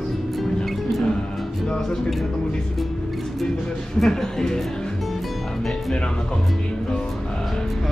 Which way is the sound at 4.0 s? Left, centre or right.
Centre.